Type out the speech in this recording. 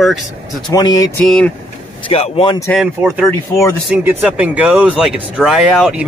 Works. It's a 2018. It's got 110, 434. This thing gets up and goes like it's dry out, even.